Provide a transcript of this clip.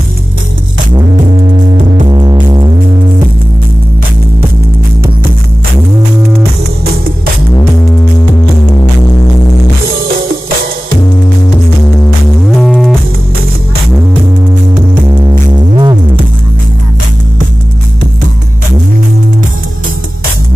(no speech)